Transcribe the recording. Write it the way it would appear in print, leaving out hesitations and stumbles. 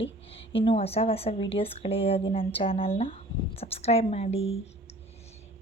ಇನ್ನು ಹೊಸ ಹೊಸ ವೀಡಿಯೋಸ್ಗಳಿಗಾಗಿ ನನ್ನ ಚಾನಲ್ನ ಸಬ್ಸ್ಕ್ರೈಬ್ ಮಾಡಿ.